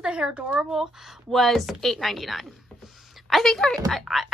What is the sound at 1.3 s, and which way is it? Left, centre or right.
Speech, centre.